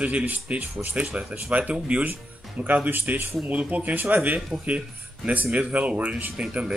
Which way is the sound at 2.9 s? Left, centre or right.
Right.